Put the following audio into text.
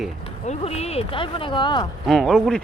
얼굴이 짧은 애가. 어, 얼굴이.